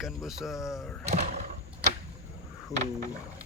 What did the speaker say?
Ikan besar.